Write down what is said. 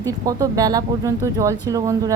কত বেলা পর্যন্ত জল ছিল বন্ধুরা।